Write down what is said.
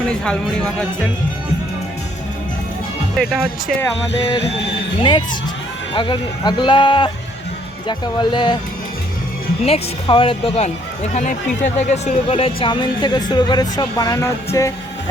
উনি ঝালমুড়ি মাখাচ্ছেন। এটা হচ্ছে আমাদের নেক্সট আগলা যাকে বলে নেক্সট খাবারের দোকান। এখানে পিঠে থেকে শুরু করে চাউমিন থেকে শুরু করে সব বানানো হচ্ছে।